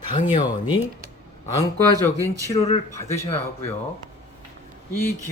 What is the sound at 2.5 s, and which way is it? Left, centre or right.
Speech, left.